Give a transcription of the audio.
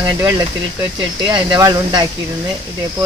അങ്ങോട്ട് വെള്ളത്തിലിട്ട് വെച്ചിട്ട് അതിന്റെ വളം ഉണ്ടാക്കിയിരുന്ന്. ഇതേപോലെ.